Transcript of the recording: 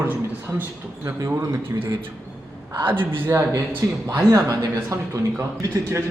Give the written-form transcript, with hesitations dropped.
줍니다. 30도. 약간 이런 느낌이 되겠죠. 아주 미세하게 층이 많이 나면 안 됩니다. 30도니까. 밑에 길어진.